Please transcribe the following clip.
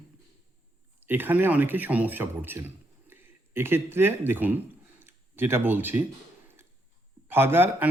এখানে অনেকে সমস্যা পড়ছেন। এক্ষেত্রে দেখুন, যেটা বলছি, ফাদার।